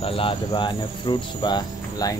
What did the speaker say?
सलाद बा ने फ्रूट्स बा लाइन।